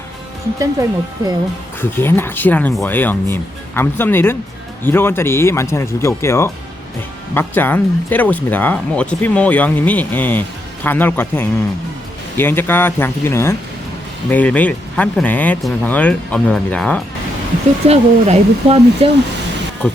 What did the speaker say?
진짜인 줄 알면 어떡해요. 그게 낚시라는 거예요, 형님. 아무튼 썸네일은 1억 원짜리 만찬을 즐겨볼게요. 네, 막잔 때려보겠습니다. 뭐 어차피 뭐 여왕님이 다 안 나올 것 같아. 여행작가 대항TV는 매일매일 한 편의 동영상을 업로드합니다. 쇼츠하고 라이브 포함이죠?